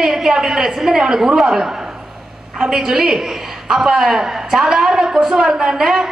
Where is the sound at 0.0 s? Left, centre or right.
Centre.